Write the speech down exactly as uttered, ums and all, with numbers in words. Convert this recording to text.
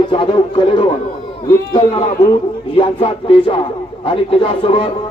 जाधव कलेढोण, विठ्ठल नाना भूत यांचा तेजा आणि त्याच्यासोबत.